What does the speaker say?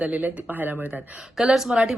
बदललेले पाहायला मिळतात. कलर्स मराठी.